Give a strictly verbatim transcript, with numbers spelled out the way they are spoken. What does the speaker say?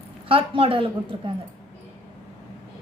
Heart மாடலில் கொடுத்துருக்காங்க.